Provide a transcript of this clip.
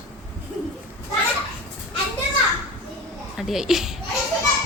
അടിയായി.